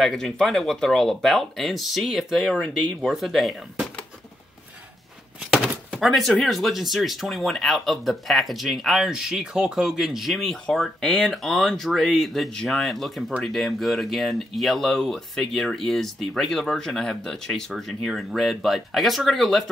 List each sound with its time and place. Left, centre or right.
0.0 s speech: centre
5.5 s speech: centre